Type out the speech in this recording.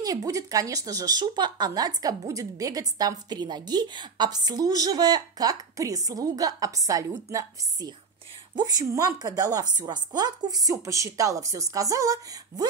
Будет, конечно же, Шупа, а Надька будет бегать там в три ноги, обслуживая как прислуга абсолютно всех. В общем, мамка дала всю раскладку, все посчитала, все сказала. В